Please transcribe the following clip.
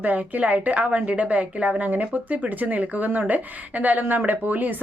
ബാക്കിലായിട്ട് ആ വണ്ടിയുടെ ബാക്കിൽ അവൻ അങ്ങനെ പൊത്തി പിടിച്ച് നിൽക്കുന്നുണ്ട്. എന്തായാലും നമ്മുടെ പോലീസ്